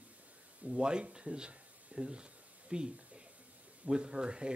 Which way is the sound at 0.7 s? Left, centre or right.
Right.